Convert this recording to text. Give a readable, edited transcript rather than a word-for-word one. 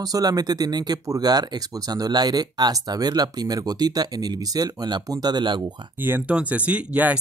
Solamente tienen que purgar expulsando el aire hasta ver la primer gotita en el bisel o en la punta de la aguja. Y entonces sí, ya